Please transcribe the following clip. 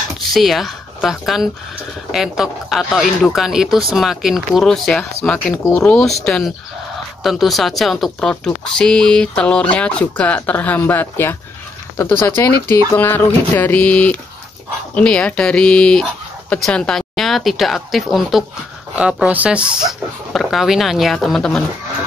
Ya, bahkan entok atau indukan itu semakin kurus ya, semakin kurus, dan tentu saja untuk produksi telurnya juga terhambat ya. Tentu saja ini dipengaruhi dari ini ya, dari pejantannya tidak aktif untuk proses perkawinan ya teman-teman.